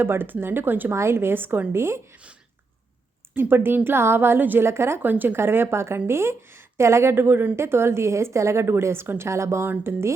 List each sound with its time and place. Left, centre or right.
0.0 s a woman's voice: right
3.3 s a woman's voice: right